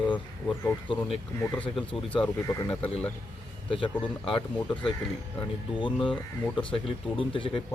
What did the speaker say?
Workout करून एक motorcycle चोरीचा आरोपी पकडण्यात आलेला आहे. त्याच्याकडून 8 मोटरसायकली आणि 2 मोटरसायकली तोडून त्याचे काही.